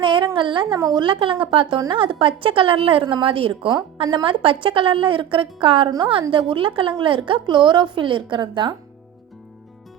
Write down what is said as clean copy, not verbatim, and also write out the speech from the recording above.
நேரங்களில் நம்ம உருளைக்கிழங்கை பார்த்தோன்னா அது பச்சை கலரில் இருந்த மாதிரி இருக்கும். அந்த மாதிரி பச்சை கலரில் இருக்கிறதுக்கு காரணம் அந்த உருளைக்கிழங்குல இருக்க குளோரோஃபில் இருக்கிறது தான்.